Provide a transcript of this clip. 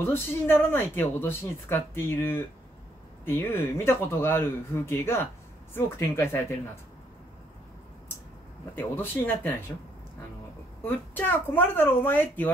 脅しにならない手を脅しに使っているっていう見たことがある風景がすごく展開されてるなと。だって脅しになってないでしょ。売っちゃ困るだろお前って言わ